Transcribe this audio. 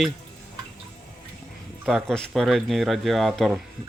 Також передній радіатор.